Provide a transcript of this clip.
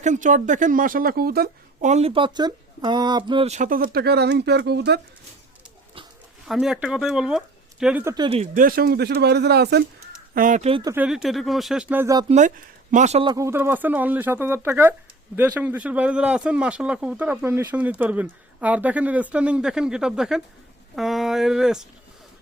দেখেন চট দেখেন, মাশাল্লাহ কবুতর অনলি পাচ্ছেন আপনার 7000 টাকা রানিং পেয়ার কবুতর। আমি একটা কথাই বলবো, টেডি তো টেডি, দেশ এবং দেশের বাইরে যারা আছেন, টেডি তো টেডি, টেডির কোনো শেষ নাই, জাত নাই। মাশাল্লাহ কবুতর পাচ্ছেন অনলি 7000 টাকায়। দেশ এবং দেশের বাইরে যারা আছেন, মাশাল্লাহ কবুতর আপনার নিঃসন্দেহে নিতে পারবেন। আর দেখেন এর স্ট্যান্ডিং দেখেন, গেট আপ দেখেন, এর।